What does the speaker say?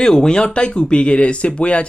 ကိုဝင်ရောက်တိုက်ကူပေးခဲ့တဲ့စစ်ပွဲက။